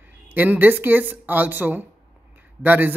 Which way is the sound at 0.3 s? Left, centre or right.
Right.